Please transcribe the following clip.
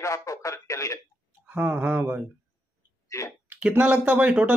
आपको खर्च के लिए। हाँ हाँ भाई। जी। कितना लगता भाई टोटल?